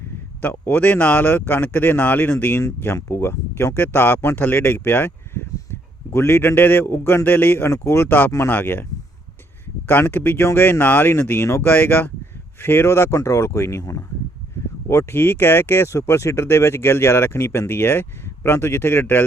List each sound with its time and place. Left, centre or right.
0.4 s speech: left